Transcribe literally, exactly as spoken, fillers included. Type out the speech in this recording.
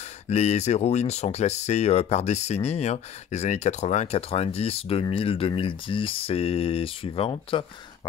Les héroïnes sont classées euh, par décennie, hein, les années quatre-vingts, quatre-vingt-dix, deux mille, deux mille dix et suivantes.